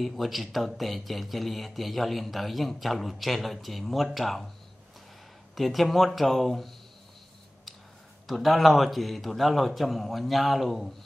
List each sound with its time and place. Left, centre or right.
0.0 s speech: centre
5.5 s speech: centre
8.3 s speech: centre